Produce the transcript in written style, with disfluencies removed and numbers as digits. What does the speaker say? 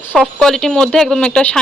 Soft কোয়ালিটির মধ্যে একদম একটা।